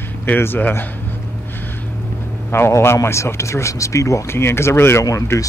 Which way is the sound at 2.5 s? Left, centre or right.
Left.